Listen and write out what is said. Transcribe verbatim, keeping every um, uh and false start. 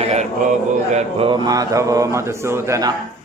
गर्भो भूगर्भो माधवो Madhusudan.